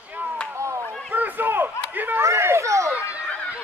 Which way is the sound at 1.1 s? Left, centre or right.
Right.